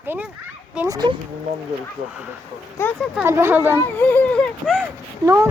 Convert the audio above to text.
Deniz kim? Bulmam gerekiyor arkadaşlar. Hadi bakalım. Ne oldu?